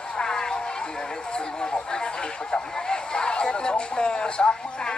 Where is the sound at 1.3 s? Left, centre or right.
Left.